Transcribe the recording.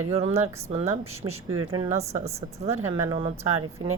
Yorumlar kısmından pişmiş bir ürün nasıl ısıtılır hemen onun tarifini